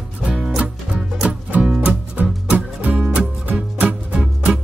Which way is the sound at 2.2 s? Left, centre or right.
Right.